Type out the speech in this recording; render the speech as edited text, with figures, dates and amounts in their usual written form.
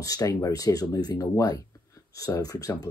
Staying where it is or moving away. So, for example,